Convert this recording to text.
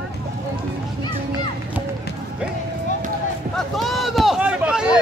¡A todos!